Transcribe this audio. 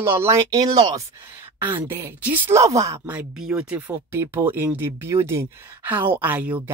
Online in-laws and the Gistlover, my beautiful people in the building. How are you guys?